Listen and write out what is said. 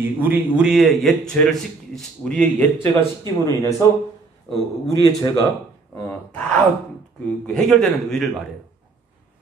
우리의 옛 죄가 씻김으로 인해서 우리의 죄가 다 해결되는 의를 말해요.